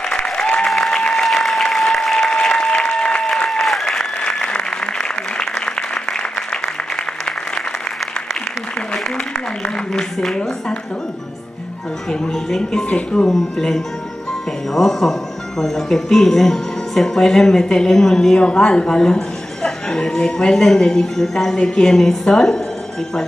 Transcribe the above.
Y que se le cumplan los deseos a todos, porque miren que se cumplen. Pero ojo con lo que piden, se pueden meter en un lío bárbaro. Y recuerden de disfrutar de quienes son y por